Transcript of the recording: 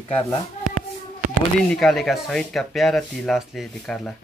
धिक्कारला। गोली निकालेका शहीदका प्यारा ती लासले धिक्कारला।